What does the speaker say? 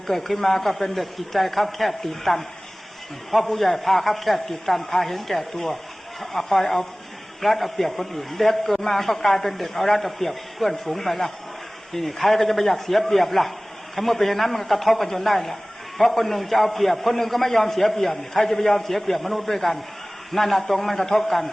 เกิดขึ้นมาก็เป็นเด็กจิตใจคับแคบตีบตัน เพราะผู้ใหญ่พาคับแคบตีบตันพาเห็นแก่ตัว คอยเอา รัดเอาเปรียบคนอื่นเด็กเกิดมาก็กลายเป็นเด็กเอารัดเอาเปรียบเพื่อนฝูงไปแล้ว นี่ใครก็จะไปอยากเสียเปรียบล่ะถ้าเมื่อเป็นอย่างนั้นมันกระทบกันจนได้ละเพราะคนหนึ่งจะเอาเปรียบคนหนึ่งก็ไม่ยอมเสียเปรียบใครจะไปยอมเสียเปรียบมนุษย์ด้วยกันนั่นนะตรงมันกระทบกัน